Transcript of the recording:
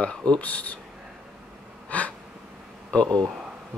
Oops. Uh-oh.